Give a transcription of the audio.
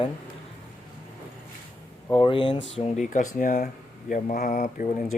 Orange yung decals niya, Yamaha fuel.